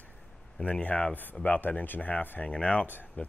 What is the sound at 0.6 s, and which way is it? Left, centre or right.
Speech, left.